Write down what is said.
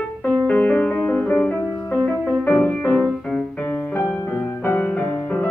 (no speech)